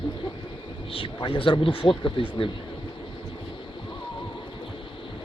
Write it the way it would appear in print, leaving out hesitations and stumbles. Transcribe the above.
Єба, я зараз буду фоткатись з ним.